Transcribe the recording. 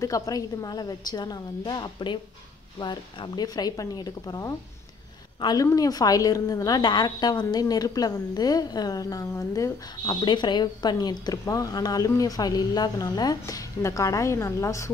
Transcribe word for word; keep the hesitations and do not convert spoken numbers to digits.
அதுக்கப்புறம் இது மேலே வச்சு தான் நான் வந்து அப்படியே வர் அப்படியே ஃப்ரை பண்ணி எடுக்க போகிறோம். அலுமினியம் ஃபாயில் இருந்ததுன்னா டேரெக்டாக வந்து நெருப்பில் வந்து நாங்கள் வந்து அப்படியே ஃப்ரை பண்ணி எடுத்துருப்போம். ஆனால் அலுமினியம் ஃபாயில் இல்லாதனால இந்த கடாயை நல்லா சூ.